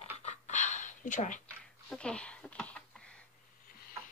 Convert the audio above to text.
You try. Okay.